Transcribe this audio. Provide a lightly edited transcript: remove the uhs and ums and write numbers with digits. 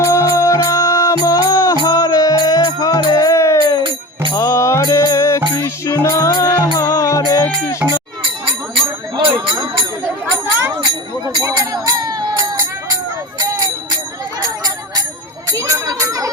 Ram Hare Hare, Hare Krishna Hare Krishna.